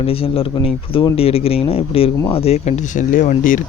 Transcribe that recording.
கண்டிஷனில் இருக்கும். நீங்கள் புது வண்டி எடுக்கிறீங்கன்னா எப்படி இருக்குமோ அதே கண்டிஷன்லேயே வண்டி இருக்குது.